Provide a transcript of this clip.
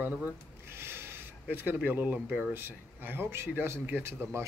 Front of her. It's going to be a little embarrassing. I hope she doesn't get to the mushroom.